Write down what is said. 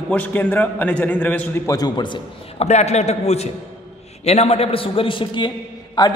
કોષ કેન્દ્ર અને જનીન દ્રવ્ય સુધી પહોંચવું પડશે. આપણે આટલે અટકવું છે. એના માટે આપણે શું કરી શકીએ? આ